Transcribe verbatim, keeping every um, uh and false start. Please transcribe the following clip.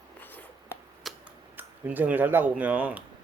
인생을 살다가 보면.